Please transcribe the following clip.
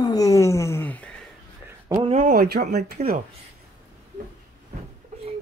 Oh no, I dropped my pillow.